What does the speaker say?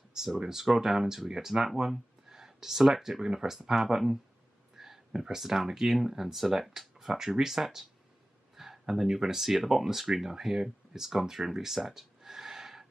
So we're going to scroll down until we get to that one. To select it, we're going to press the power button. I'm going to press it down again and select factory reset. And then you're going to see at the bottom of the screen down here, it's gone through and reset.